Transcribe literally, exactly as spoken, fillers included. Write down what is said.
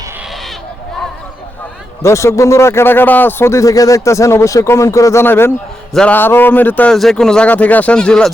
দর্শক বন্ধুরা, কেটা কেটা সৌদি থেকে দেখতেছেন অবশ্যই কমেন্ট করে জানাবেন। যারা আরব আমেরিকা যে কোনো জায়গা থেকে আসেন, জেলা।